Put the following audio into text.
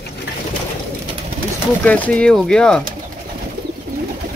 इसको कैसे ये हो गया?